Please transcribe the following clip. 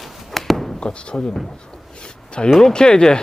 똑같이 쳐주는 거죠. 자, 이렇게 이제